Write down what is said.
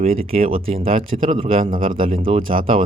ವೇದಿಕೆ ವತಿಯಿಂದ ಚಿತ್ರದುರ್ಗ ನಗರದಲ್ಲಿಂದು ಜಾಥಾ.